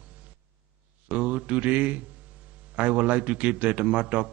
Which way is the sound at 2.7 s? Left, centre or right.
Right.